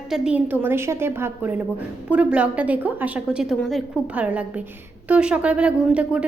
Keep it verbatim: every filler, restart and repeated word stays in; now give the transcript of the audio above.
একটা দিন তোমাদের সাথে ভাগ করে নেব। পুরো ব্লগটা দেখো, আশা করছি তোমাদের খুব ভালো লাগবে। তো সকালবেলা ঘুম থেকে উঠে।